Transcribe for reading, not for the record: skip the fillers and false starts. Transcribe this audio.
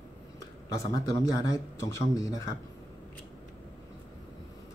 เราสามารถเติมน้ำยาได้ตรงช่องนี้นะครับ